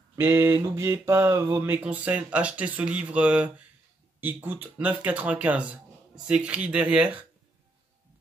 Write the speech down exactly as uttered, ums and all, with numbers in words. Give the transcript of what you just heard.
Mais n'oubliez pas vos, mes conseils, achetez ce livre, euh, il coûte neuf quatre-vingt-quinze. C'est écrit derrière.